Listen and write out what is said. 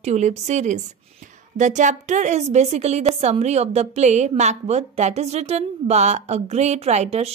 Tulip series. The chapter is basically the summary of the play Macbeth that is written by a great writer